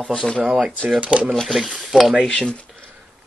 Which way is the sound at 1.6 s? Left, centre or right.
Centre.